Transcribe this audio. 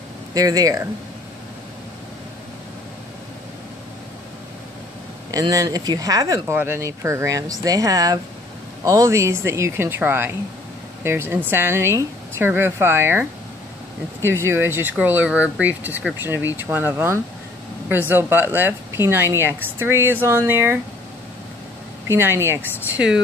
They're there. And then if you haven't bought any programs, they have all these that you can try. There's Insanity, TurboFire. It gives you, as you scroll over, a brief description of each one of them. Brazil Butt Lift, P90X3 is on there. P90X2.